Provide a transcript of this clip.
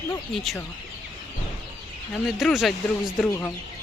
Ну, нічого. Вони дружать друг з другом.